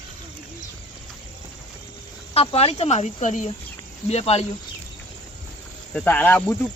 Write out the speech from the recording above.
આ પાળી ચમ આવી જ કરી હે? બે પાળીઓ. તો તારા આબુ તું.